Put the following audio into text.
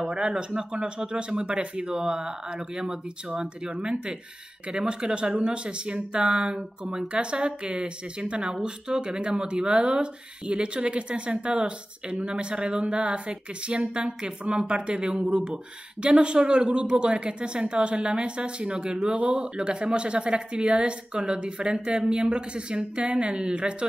Los unos con los otros es muy parecido a lo que ya hemos dicho anteriormente. Queremos que los alumnos se sientan como en casa, que se sientan a gusto, que vengan motivados, y el hecho de que estén sentados en una mesa redonda hace que sientan que forman parte de un grupo. Ya no solo el grupo con el que estén sentados en la mesa, sino que luego lo que hacemos es hacer actividades con los diferentes miembros que se sienten en el resto.